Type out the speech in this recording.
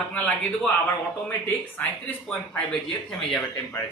ঢাকনা লাগিয়ে দেবো, আবার অটোমেটিক 37.5-এ গিয়ে থেমে যাবে টেম্পারেচার।